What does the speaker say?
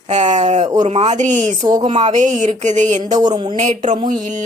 ஒரு மாதிரி சோகமாவே இருக்குது, எந்த ஒரு முன்னேற்றமும் இல்லை.